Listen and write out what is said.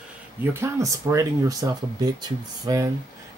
You're kind of spreading yourself a bit too thin.